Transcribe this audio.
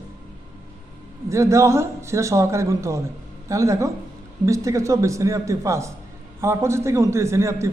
যেটা দেওয়া হয় সেটা সহকারে গুনতে হবে। তাহলে দেখো 20 থেকে 24 শ্রেণীব্যাপ্তি 5, আবার 25 থেকে 29 শ্রেণীব্যাপ্তি।